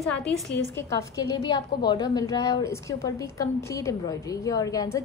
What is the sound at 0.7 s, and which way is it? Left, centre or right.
A woman's voice, centre.